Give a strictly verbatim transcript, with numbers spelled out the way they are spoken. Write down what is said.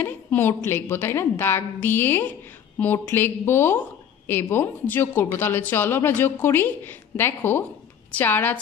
মোট লিখবো, তাই না? দাগ দিয়ে মোট লিখবো এবং যোগ করব। তাহলে চলো আমরা যোগ করি। দেখো চার।